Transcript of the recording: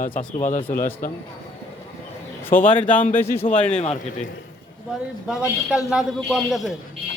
চাঁচকৈড় বাজার চলে আসলাম। সবারই দাম বেশি, সবারই নেই মার্কেটে। বাজার কাল না দেবে কম গেছে।